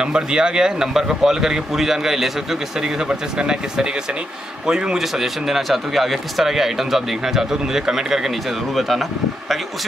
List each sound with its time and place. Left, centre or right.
0.0 s speech: centre
3.1 s speech: centre
5.2 s speech: centre